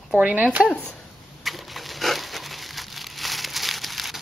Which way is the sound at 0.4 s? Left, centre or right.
Right.